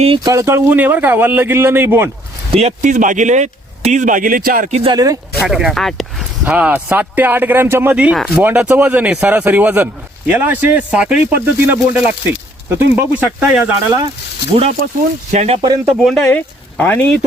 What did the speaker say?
कळकळ ऊन आहे बरं का, वल्ल गिल्ल नाही बोंड. 31 भागिले 30 भागिले 4 किती झाले रे? 8 ग्रॅम. 8. हा, 7 ते 8 ग्रॅमच्या मध्ये बोंडाचं वजन आहे, सरासरी वजन. याला असे साखळी पद्धतीनं बोंड लागते. तर तुम्ही बघू शकता, या झाडाला बुडापासून शेंड्यापर्यंत बोंड आहे आणि.